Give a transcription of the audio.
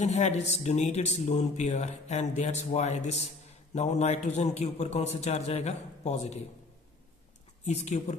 Had its donated its lone pair and that's why this now nitrogen के ऊपर कौन सा चार्ज आएगा? पॉजिटिव। इसके ऊपर।